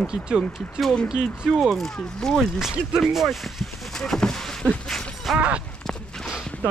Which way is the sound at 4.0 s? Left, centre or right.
Centre.